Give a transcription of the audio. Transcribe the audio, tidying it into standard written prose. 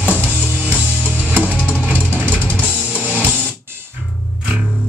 (no speech)